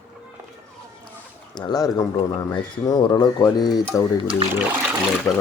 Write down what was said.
நல்லா இருக்கும் ப்ரோ. நான் மேக்ஸிமம் ஓரளவு கோழி தவிடு வீடியோ இல்லை இப்போ.